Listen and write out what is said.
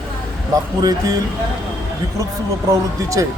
नागपूर येथील विकृत प्रवृत्तीचे.